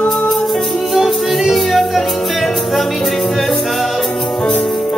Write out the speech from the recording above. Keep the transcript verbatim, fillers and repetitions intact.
No sería tan inmensa mi tristeza.